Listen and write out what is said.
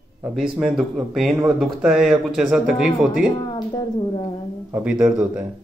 अभी इसमें पेन दुखता है या कुछ ऐसा तकलीफ होती है? हाँ, दर्द हो रहा है। अभी दर्द होता है।